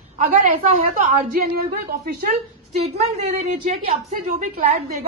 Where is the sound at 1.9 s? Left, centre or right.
Right.